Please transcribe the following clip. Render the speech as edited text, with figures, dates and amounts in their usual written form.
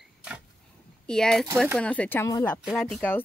Y ya después pues nos echamos la plática.